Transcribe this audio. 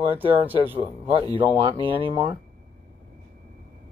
Went there and says, what, you don't want me anymore?